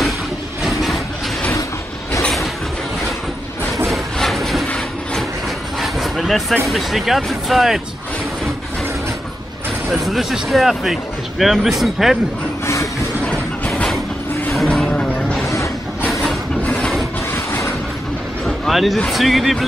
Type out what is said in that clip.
Das belästigt mich die ganze Zeit. Das ist richtig nervig. Ich will ein bisschen pennen. Ah, diese Züge, die